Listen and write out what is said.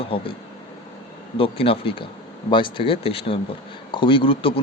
হবে দক্ষিণ আফ্রিকা, 22 থেকে 23 নভেম্বর। খুবই গুরুত্বপূর্ণ।